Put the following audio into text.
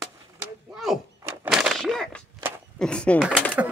Whoa! Shit!